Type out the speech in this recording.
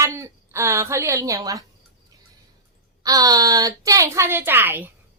เขาเรียกอหย่างวะ แจ้งค่าใช้จ่าย